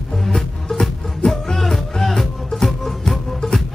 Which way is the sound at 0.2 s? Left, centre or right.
Centre.